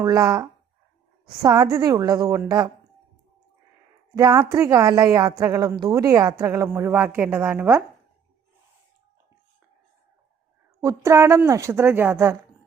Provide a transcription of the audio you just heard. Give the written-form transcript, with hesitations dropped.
ഉള്ള സാധ്യതയുള്ളതുകൊണ്ട് രാത്രികാല യാത്രകളും ദൂരയാത്രകളും ഒഴിവാക്കേണ്ടതാണിവർ. ഉത്രാടം നക്ഷത്രജാതർ.